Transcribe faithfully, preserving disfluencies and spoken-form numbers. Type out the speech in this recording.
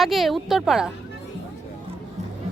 আগে উত্তরপাড়া।